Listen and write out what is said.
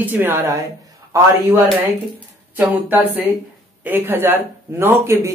बीच में आ रहा है और यूआर रैंक 74 से 1009 के बीच।